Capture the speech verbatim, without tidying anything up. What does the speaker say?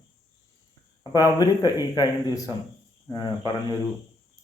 അപ്പോൾ അവർ ഈ കഴിഞ്ഞ ദിവസം പറഞ്ഞൊരു